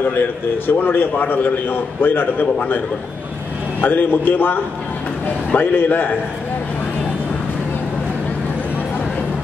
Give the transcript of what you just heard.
எடுத்து சிவனுடைய பாடல்களையும் ஒயிலாட்டத்தை இப்போ பண்ண இருக்கிறோம். அதுலேயும் முக்கியமாக மயிலையில்.